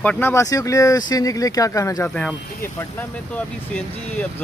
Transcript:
पटना वासियों के लिए सीएनजी के लिए क्या कहना चाहते हैं हम? देखिए, पटना में तो अभी सीएनजी अब।